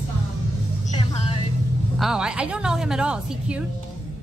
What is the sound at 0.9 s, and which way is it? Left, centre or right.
Music, centre.